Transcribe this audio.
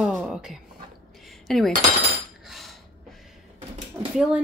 Oh, okay. Anyway, I'm feeling